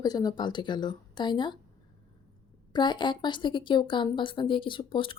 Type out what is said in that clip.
যেন পাল্টে গেল, তাই না? প্রায় এক মাস থেকে কেউ গান বাজনা দিয়ে কিছু পোস্ট।